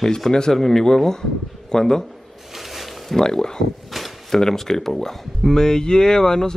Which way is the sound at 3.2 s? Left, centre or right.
Left.